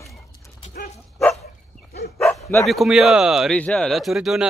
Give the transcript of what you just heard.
ما بكم يا رجال؟ أتريدون؟